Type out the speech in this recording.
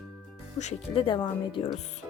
Bu şekilde devam ediyoruz.